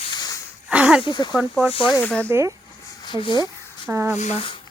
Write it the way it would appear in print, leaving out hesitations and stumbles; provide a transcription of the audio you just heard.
আর কিছুক্ষণ পর পর এভাবে এই যে।